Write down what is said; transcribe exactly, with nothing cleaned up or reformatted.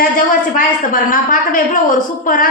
ஜவ்வரிசி பாயசத்தை பாருங்களா, பார்க்கவே எவ்வளோ ஒரு சூப்பராக.